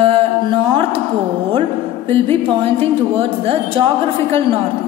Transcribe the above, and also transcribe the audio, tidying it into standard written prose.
North Pole will be pointing towards the geographical north.